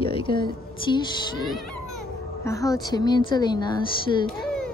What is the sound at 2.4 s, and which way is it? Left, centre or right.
A woman's voice, centre.